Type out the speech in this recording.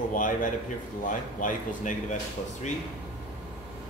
Y right up here for the line, y equals negative x plus 3.